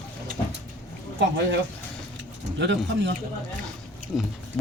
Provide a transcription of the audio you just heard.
กล้องเขาใช่ปะเดี๋ยวเดี๋ยวข้ามนี้ก่อน